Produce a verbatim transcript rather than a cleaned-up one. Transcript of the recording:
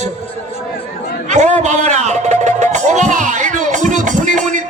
ও বাবারা, ও বাবা, একটু উলু ধুনি মুনি।